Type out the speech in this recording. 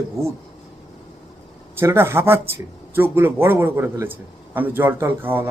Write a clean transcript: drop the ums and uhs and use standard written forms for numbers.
ভূত। ছেলেটা হাঁপাচ্ছে, চোখগুলো বড় বড় করে ফেলেছে। আমি জল টল খাওয়ালাম।